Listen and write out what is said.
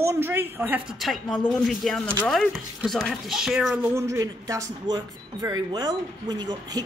Laundry, I have to take my laundry down the road because I have to share a laundry and it doesn't work very well when you've got heaps.